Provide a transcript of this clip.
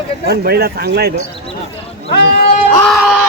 पण बैला चांगला आहे तो.